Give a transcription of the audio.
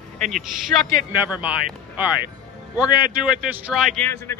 And you chuck it. Never mind. All right. We're going to do it this try. Gannon's going to